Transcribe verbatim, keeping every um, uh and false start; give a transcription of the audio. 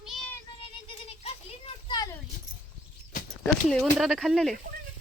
मी कसली नोट चालवली. कसले उंदरानं खाल्लेले.